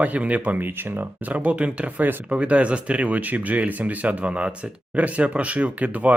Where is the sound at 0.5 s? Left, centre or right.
Right.